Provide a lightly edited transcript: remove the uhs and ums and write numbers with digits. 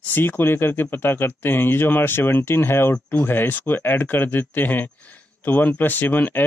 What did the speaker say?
सी को लेकर के पता करते हैं। ये जो हमारा 17 है और 2 है, इसको ऐड कर देते हैं तो 1 + 7।